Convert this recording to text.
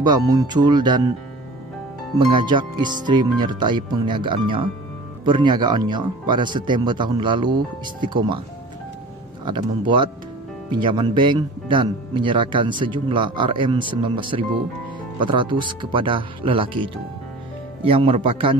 Muncul dan mengajak isteri menyertai perniagaannya pada September tahun lalu. Istiqomah ada membuat pinjaman bank dan menyerahkan sejumlah RM19,400 kepada lelaki itu yang merupakan.